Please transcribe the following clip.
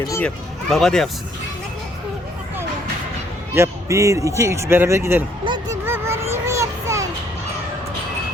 Kendin yap. Baba da yapsın. Yap. 1, 2, 3 beraber gidelim. Hadi baba yapsın.